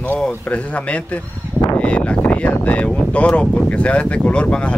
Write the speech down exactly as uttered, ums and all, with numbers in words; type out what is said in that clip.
No precisamente eh, las crías de un toro, porque sea de este color, van a salir.